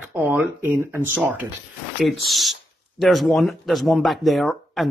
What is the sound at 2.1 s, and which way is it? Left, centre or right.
Speech, centre.